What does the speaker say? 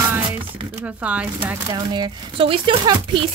Thighs, those are thighs back down there. So we still have pieces.